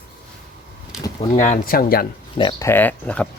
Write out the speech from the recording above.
ผลงานช่างยันแหนบแท้นะครับ